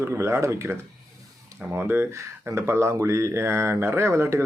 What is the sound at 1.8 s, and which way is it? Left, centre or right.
Speech, right.